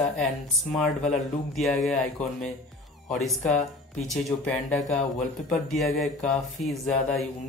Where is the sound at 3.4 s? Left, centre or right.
Left.